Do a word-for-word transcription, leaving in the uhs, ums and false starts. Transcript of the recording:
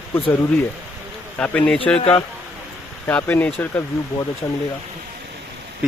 आपको ज़रूरी है। यहाँ पे नेचर का यहाँ पे नेचर का व्यू बहुत अच्छा मिलेगा आपको।